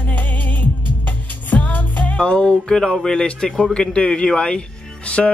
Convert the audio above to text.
Oh, good old Realistic. What we going to do with you, eh? So.